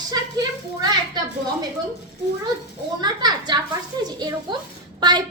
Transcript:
একসাথে পুরো একটা বম এবং পুরো ওনাটার চারপাশে যে এরকম পাইপ।